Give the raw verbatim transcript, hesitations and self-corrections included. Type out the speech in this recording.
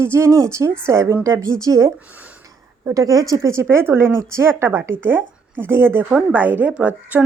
ভিজিয়ে নিয়েছি। সয়াবিনটা ভিজিয়ে ওটাকে চিপে চিপে তুলে নিচ্ছি একটা বাটিতে। এদিকে দেখুন বাইরে প্রচণ্ড।